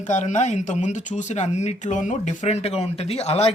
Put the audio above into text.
అలంకరణ ఇంత ముందు చూసిన అన్నిట్లోనూ డిఫరెంట్గా ఉంటుంది. అలాగే.